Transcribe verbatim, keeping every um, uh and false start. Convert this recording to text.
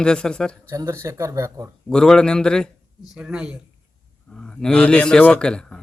ಹೆಸರು ಸರ್? ಚಂದ್ರಶೇಖರ್ ಬ್ಯಾಕೋಡ್. ಗುರುಗಳು ನಿಮ್ದು ರೀ? ಶರಣಯ್ಯ. ನೀವು ಇಲ್ಲಿ ಸೇವಕಲ್ಲ?